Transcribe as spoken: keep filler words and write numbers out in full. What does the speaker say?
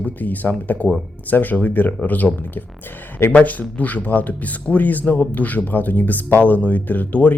Її саме такою. Це вже вибір розробників. Як бачите, дуже багато піску різного, дуже багато ніби спаленої території.